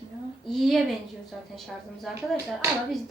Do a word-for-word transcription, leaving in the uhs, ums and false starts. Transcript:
İyiye benziyor zaten şarjımız arkadaşlar ama biz